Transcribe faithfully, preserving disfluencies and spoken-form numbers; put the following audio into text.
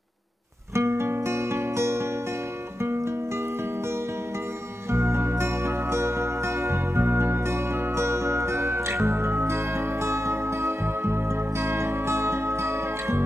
(no speech)